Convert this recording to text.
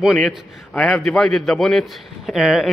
Bonnet. I have divided the bonnet.